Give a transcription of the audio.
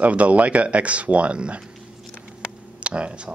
Of the Leica X1. Alright, so.